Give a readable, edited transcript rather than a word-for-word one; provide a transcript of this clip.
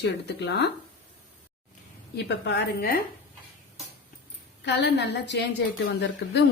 எடுத்துக்கலாம். இப்ப பாருங்க, கலர் நல்லா சேஞ்ச் ஆயிட்டு வந்திருக்கிறது.